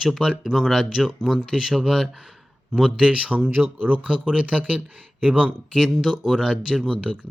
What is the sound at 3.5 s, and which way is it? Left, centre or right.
Speech, right.